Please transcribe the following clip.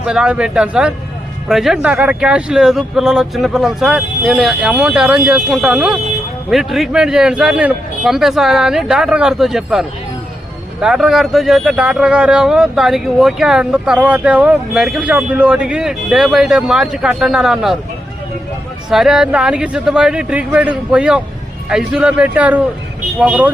దాకా పెట్టాను sir. Present నాకు అక్కడ క్యాష్ లేదు, పిల్లలు చిన్నపిల్లలు సార్. నేను అమౌంట్ అరేంజ్ చేసుకుంటాను, మీరు ట్రీట్మెంట్ చేయండి సార్, నేను పంపేస్తాను అని డాక్టర్ గారితో చెప్పాను. డాక్టర్ గారితో చెప్తే డాక్టర్ గారు ఏమో దానికి ఓకే అండ్ తర్వాత ఏమో medical shop bill ఒకటికి day by day మార్చి కట్టండి అని అన్నారు. సరే, దానికి సిద్ధపడి ట్రీట్మెంట్కి పోయాం. ఐసీయూలో పెట్టారు. ఒకరోజు.